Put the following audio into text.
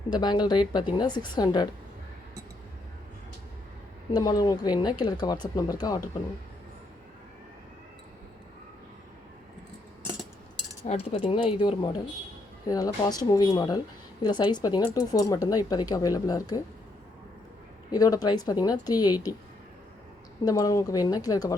இந்த bangle rate பார்த்தீங்கன்னா 600. இந்த மாடல் உங்களுக்கு வேணும்னா கீழே இருக்க வாட்ஸ்அப் நம்பருக்கு ஆர்டர் பண்ணுங்கள். அடுத்து பார்த்திங்கன்னா இது ஒரு மாடல். இது நல்லா fast moving model. இதில் சைஸ் பார்த்திங்கன்னா 2 4 மட்டும்தான் இப்போதைக்கு அவைலபிளாக இருக்குது. இதோட ப்ரைஸ் பார்த்திங்கன்னா 380. இந்த மாடல் உங்களுக்கு வேணும்னா கீழே இருக்க.